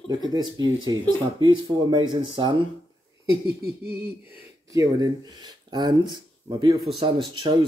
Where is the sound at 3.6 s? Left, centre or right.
Right.